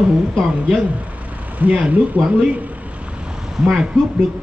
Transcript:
Hữu toàn dân, nhà nước quản lý mà cướp được.